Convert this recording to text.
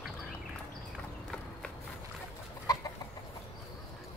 (no speech)